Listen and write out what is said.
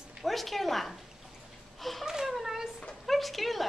Where's Caroline? Where's Caroline?